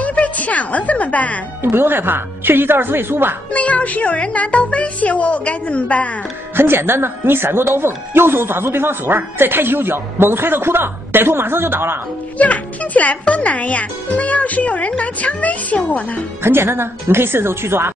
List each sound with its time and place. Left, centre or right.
0.0 s music: left
1.6 s speech: right
3.5 s speech: left
6.5 s speech: right
12.4 s a child's voice: left
16.4 s speech: right